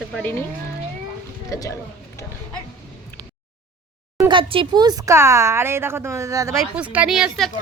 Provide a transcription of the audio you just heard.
পারিনি। তো চলো, খাচ্ছি ফুচকা। আরে দেখো তোমাদের দাদাভাই ফুচকা নিয়ে এসছে।